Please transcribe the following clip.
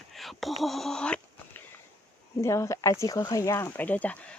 ปอด เดี๋ยวไอซิค่อยๆย่างไปเด้อจ้ะ